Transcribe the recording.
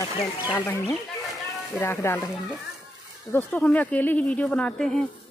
डाल रही हैं, ये राख डाल रहे हैं हम लोग। तो दोस्तों हम अकेले ही वीडियो बनाते हैं।